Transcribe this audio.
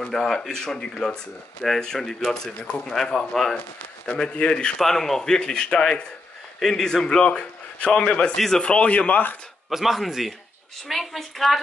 Und da ist schon die Glotze. Da ist schon die Glotze. Wir gucken einfach mal, damit hier die Spannung auch wirklich steigt in diesem Vlog. Schauen wir, was diese Frau hier macht. Was machen Sie? Ich schmink mich gerade.